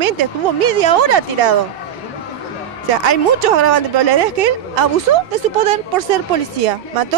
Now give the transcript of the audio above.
Estuvo media hora tirado. O sea, hay muchos agravantes, pero la idea es que él abusó de su poder por ser policía. Mató.